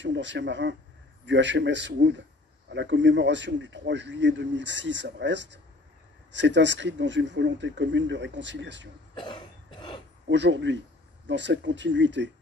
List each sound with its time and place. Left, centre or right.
0.0 s a man's voice: right
9.1 s cough: centre
10.3 s a man's voice: right